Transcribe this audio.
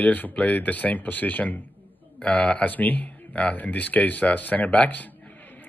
Players who play the same position as me, in this case, center backs.